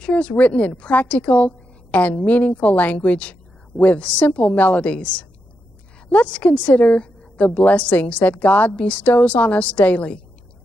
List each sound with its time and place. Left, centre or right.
0.0 s a woman's voice: left
6.2 s a woman's voice: left